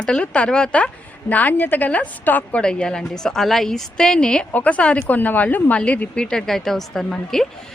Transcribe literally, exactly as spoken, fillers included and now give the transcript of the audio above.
మాటలు తర్వాత నాణ్యత గల స్టాక్ కూడా ఇవ్వాలండి. సో అలా ఇస్తేనే ఒకసారి కొన్న వాళ్ళు మళ్ళీ రిపీటెడ్గా అయితే వస్తారు మనకి.